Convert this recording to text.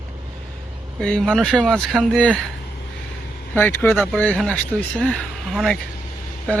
এই মানুষের মাঝখান দিয়ে রাইড করে তারপরে এখানে আসতে হয়েছে অনেক।